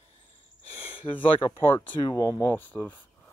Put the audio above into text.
It's like a part two almost of